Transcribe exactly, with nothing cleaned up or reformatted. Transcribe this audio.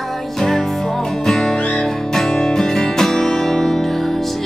For? Does